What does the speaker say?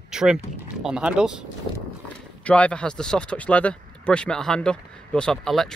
Trim on the handles. Driver has the soft touch leather, brushed metal handle. You also have electric.